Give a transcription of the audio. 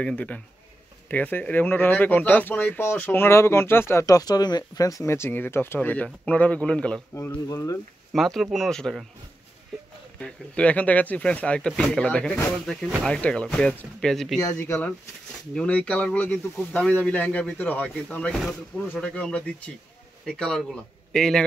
কিন্তু এটা ঠিক আছে। এটা ওনারা হবে কন্ট্রাস্ট, ওনারা হবে কন্ট্রাস্ট, আর টপসটা হবে ফ্রেন্ডস ম্যাচিং। এই যে টপসটা হবে এটা, ওনারা হবে golden colour, golden, মাত্র 1500 টাকা। তো এখন দেখাচ্ছি ফ্রেন্ডস আরেকটা পিঙ্ক কালার দেখেন, আরেকটা কালার পেঁয়াজি পিঙ্ক, পেঁয়াজি কালার। যেমন এই কালারগুলো কিন্তু খুব দামি দামি লেহেঙ্গার ভিতরে হয়, কিন্তু আমরা কিন্তু মাত্র 1500 টাকা আমরা দিচ্ছি এই কালারগুলো। এই।